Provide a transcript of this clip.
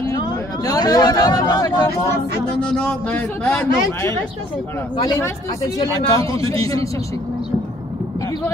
Non, non, non, non, non, non, non, non, mais non. Tu restes assis. Allez, attention les mains. Attends qu'on te dise. Je vais aller le chercher. Et puis vous.